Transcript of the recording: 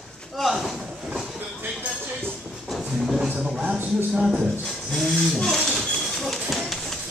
You gonna take that, Chase? 10 minutes have elapsed in this contest. 10 minutes.